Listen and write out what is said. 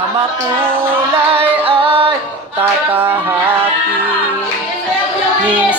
Makulay ay tatahakin.